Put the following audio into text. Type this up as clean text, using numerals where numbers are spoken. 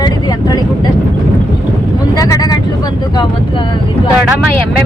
ಯಂತ್ರಳಿ ಗುಡ್ಡ ಮುಂದಗಡ ಗಂಟ್ಲು ಬಂದು ದೊಡ್ಡಮ್ಮ ಎಮ್ಮೆ.